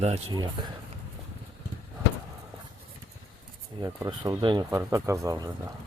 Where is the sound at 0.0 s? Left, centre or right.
Right.